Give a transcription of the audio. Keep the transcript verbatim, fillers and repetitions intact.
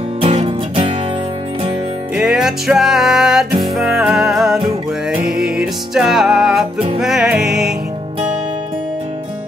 Yeah, I tried to find a way to stop the pain.